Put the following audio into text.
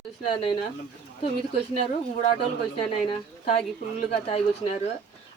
వచ్చినారు నాయన, 9కి వచ్చినారు, 3 ఆటోలకు వచ్చినారు నాయన. తాగి ఫుల్గా తాగి వచ్చినారు.